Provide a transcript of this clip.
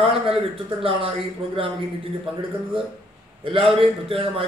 ധാരാളം നല്ല വ്യക്തിത്വങ്ങളാണ് ഈ പ്രോഗ്രാമിൽ, ഈ മീറ്റിംഗിൽ പങ്കെടുക്കുന്നത്. എല്ലാവരെയും പ്രത്യേകമായി.